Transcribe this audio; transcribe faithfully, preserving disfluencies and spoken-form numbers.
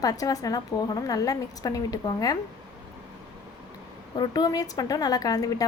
பச்சை வாசனைலாம் போகணும். நல்லா மிக்ஸ் பண்ணி விட்டுக்கோங்க. ஒரு டூ மினிட்ஸ் மட்டும் நல்லா கலந்து விட்டால்.